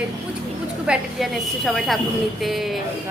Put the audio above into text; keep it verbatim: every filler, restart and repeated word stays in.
পুচকু পুচকু ব্যাটালিয়ান এসছে সবাই ঠাকুর নিতে।